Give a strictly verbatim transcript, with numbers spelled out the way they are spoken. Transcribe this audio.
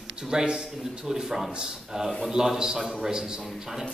To race in the Tour de France, uh, one of the largest cycle races on the planet.